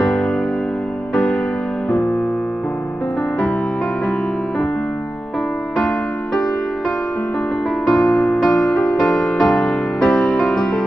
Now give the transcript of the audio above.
(no speech)